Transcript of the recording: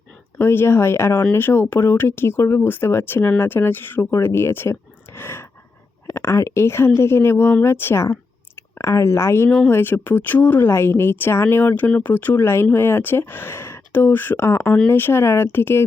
ওই যা হয়। আর অন্বেষা উপরে উঠে কী করবে বুঝতে পারছে না, নাচানাচি শুরু করে দিয়েছে। আর এখান থেকে নেব আমরা চা। আর লাইনও হয়েছে, প্রচুর লাইন, এই চা নেওয়ার জন্য প্রচুর লাইন হয়ে আছে। তো অন্বেষা আর আরাধ্যিকে।